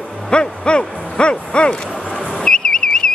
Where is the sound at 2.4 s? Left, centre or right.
Centre.